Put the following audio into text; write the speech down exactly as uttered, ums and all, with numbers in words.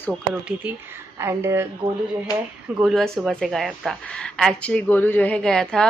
सोकर उठी थी। एंड गोलू जो है, गोलू आज सुबह से गायब था। एक्चुअली गोलू जो है गया था।